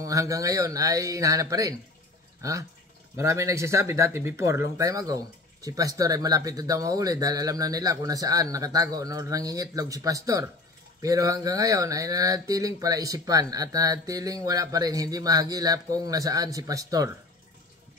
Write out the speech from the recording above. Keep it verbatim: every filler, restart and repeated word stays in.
Hanggang ngayon ay hinahanap pa rin. Ha? Marami nagsasabi dati before, long time ago, si Pastor ay malapit na daw mahuli dahil alam na nila kung nasaan nakatago o nangingitlog si Pastor. Pero hanggang ngayon ay nanatiling palaisipan at nanatiling wala pa rin, hindi mahagilap kung nasaan si Pastor.